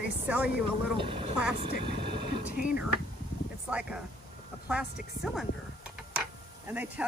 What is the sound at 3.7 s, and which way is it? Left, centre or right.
Speech, centre.